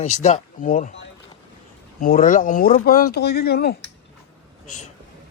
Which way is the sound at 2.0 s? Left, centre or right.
Left.